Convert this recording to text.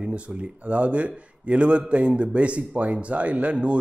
அப்படின்னு சொல்லி, அதாவது 75 பேசிக் பாயிண்ட்ஸா இல்லை 100.